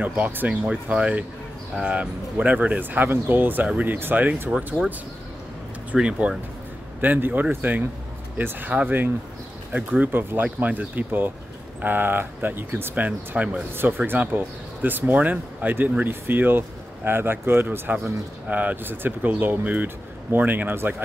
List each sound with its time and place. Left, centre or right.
0.0 s speech: right
0.5 s speech: centre
5.9 s speech: centre
7.0 s speech: right
9.8 s speech: right